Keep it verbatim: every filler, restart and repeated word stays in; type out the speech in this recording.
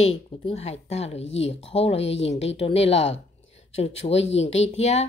Của thứ hai ta rồi gì khâu là gì cái chỗ này là chẳng chúa gì cái thia.